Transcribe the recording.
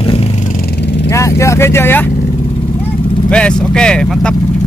Ngă, jơ̆ kơ jơ̆ yơh. Wes, oke, mantap.